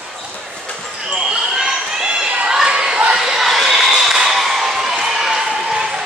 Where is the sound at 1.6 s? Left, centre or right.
Centre.